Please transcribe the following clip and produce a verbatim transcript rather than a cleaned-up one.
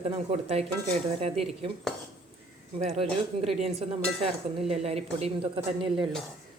നമുക്ക് കൊടുത്തയക്കാൻ കേടുവരാതിരിക്കും. വേറൊരു ഇൻഗ്രീഡിയൻസും നമ്മൾ ചേർക്കുന്നില്ലല്ലോ, അരിപ്പൊടിയും ഇതൊക്കെ തന്നെയല്ലേ ഉള്ളൂ.